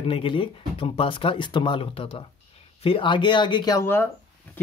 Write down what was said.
करने के लिए कंपास का इस्तेमाल होता था। फिर आगे आगे क्या हुआ?